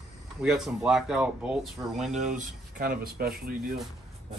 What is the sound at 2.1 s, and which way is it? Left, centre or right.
Speech, right.